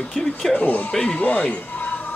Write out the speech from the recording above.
A kitty cat or a baby lion?